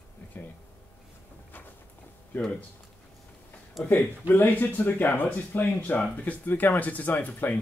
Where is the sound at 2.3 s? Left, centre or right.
Left.